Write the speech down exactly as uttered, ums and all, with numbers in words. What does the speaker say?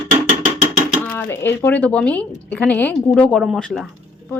আর এরপরে দেবো আমি এখানে গুঁড়ো গরম মশলা। এরপর।